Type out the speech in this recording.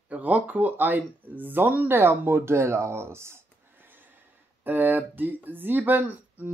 Roco ein Sondermodell aus. Die 7.